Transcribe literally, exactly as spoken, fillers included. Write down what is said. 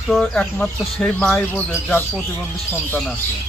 তো একমাত্র সেই মাই বোঝে যার প্রতিবন্ধী সন্তান আছে।